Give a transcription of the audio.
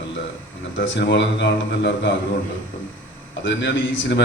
നല്ല അങ്ങനത്തെ സിനിമകളൊക്കെ കാണണമെന്ന് എല്ലാവർക്കും ആഗ്രഹമുണ്ട്. അപ്പം അത് തന്നെയാണ് ഈ സിനിമ.